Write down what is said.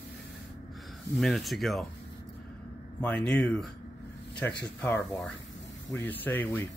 Minutes ago, my new Texas Powerbar. What do you say we